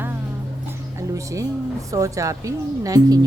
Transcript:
အလှူရှင် စောကြာပီ နန်းခင်ည